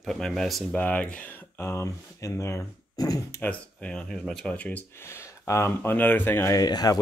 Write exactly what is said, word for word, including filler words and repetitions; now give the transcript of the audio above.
Put my medicine bag um, in there. As, hang on, here's my toiletries. Um, another thing I have.